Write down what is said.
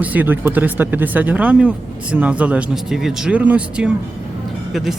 Усі йдуть по 350 грамів, ціна в залежності від жирності.